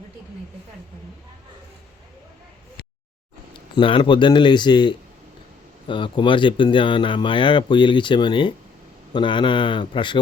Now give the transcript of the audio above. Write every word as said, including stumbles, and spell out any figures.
Tiffin అయితే పెడతాను. నాన్న పొద్దున్నే లేచి కుమార్ చెప్పింది, నా మాయా పొయ్యి వెలిగించామని. మా నాన్న ఫ్రెష్గా.